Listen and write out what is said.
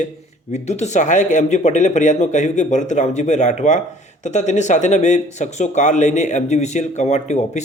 વિદ્યુત સહાયક એમજી પટેલે ફરિયાદમાં કહ્યું કે ભરત રામજીભાઈ રાઠવા તથા તેની સાથેના બે શખ્સો કાર લઈને એમજીવીસીએલ કવાંટની ઓફિસ.